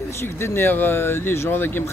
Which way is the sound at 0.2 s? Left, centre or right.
Left.